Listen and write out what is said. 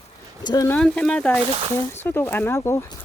저는 해마다 이렇게 소독 안 하고.